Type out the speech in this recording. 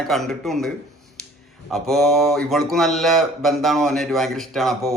കണ്ടിട്ടുണ്ട്. അപ്പോ ഇവൾക്കും നല്ല ബന്ധമാണ്, ഓനായിട്ട് ഭയങ്കര ഇഷ്ടമാണ്. അപ്പോൾ.